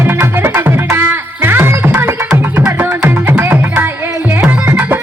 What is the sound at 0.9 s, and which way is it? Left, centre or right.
Music, right.